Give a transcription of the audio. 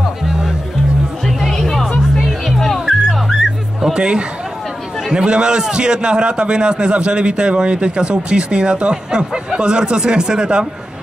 OK. Nebudeme ale střílet na hrad, aby nás nezavřeli, víte, oni teďka jsou přísní na to. Pozor, co si nesete tam.